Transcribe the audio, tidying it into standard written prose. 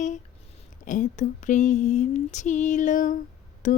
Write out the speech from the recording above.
এত প্রেম ছিল।